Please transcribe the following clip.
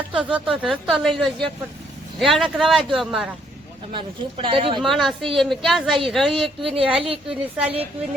રસ્તો જોતો હોય તો રસ્તો લઈ લો, જે પણ રહેણાંક રવા દો અમારા. અમારું ઝૂંપડા. ગરીબ માણસ છીએ અમે, ક્યાં જઈએ? રળી એકવી ની, હાલી એકવી ની, ચાલી એકવી.